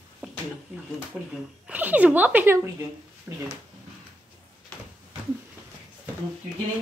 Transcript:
What are you doing? What are you doing? He's whooping him. What are you doing? What are you doing? You're getting